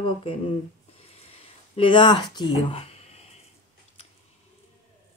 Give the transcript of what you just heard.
Algo que le da hastío.